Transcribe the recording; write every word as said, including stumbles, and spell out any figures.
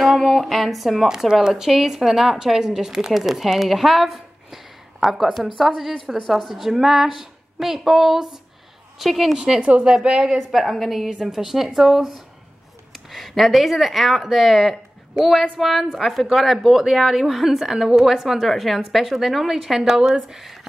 Normal, and some mozzarella cheese for the nachos, and just because it's handy to have. I've got some sausages for the sausage and mash, meatballs, chicken schnitzels, they're burgers, but I'm gonna use them for schnitzels. Now these are the out the Woolworths ones. I forgot I bought the Aldi ones, and the Woolworths ones are actually on special. They're normally ten dollars.